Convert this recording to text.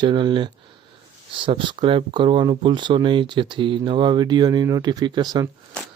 ચેનલને સબસ્ક્રાઈબ કરવાનું ભૂલશો નહીં, જેથી નવા વિડીયોની નોટિફિકેશન.